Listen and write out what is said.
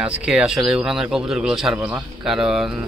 আজকে আসলে উড়ানের কবুতরগুলো ছাড়বো না, কারণ